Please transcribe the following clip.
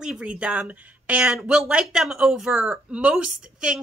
Read them and will like them over most things.